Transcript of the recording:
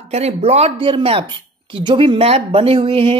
करें blot there maps, कि जो भी मैप बने हुए हैं।